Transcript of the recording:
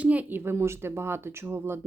І ви можете багато чого владнати.